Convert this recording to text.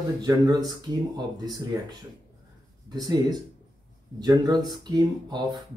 The general scheme of this reaction. This is general scheme of